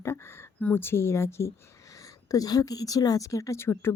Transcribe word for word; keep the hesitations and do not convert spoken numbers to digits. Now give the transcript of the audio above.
মুছেই রাখি। তো যাই হোক, এই ছিল আজকে একটা ছোট্ট।